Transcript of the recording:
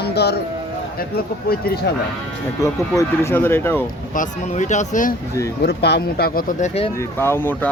দর 1,35,000। 1,35,000 এটাও। 5 মণ ওইটা আছে। জি। গরুর পা মোটা কত দেখেন। জি, পাও মোটা।